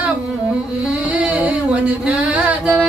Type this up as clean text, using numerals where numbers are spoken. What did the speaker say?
ወንድም።